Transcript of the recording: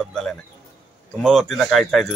ಆದ್ಮೇಲೆ ತುಂಬ ಹೊತ್ತಿಂದ ಕಾಯ್ತಾ ಇದ್ವಿ.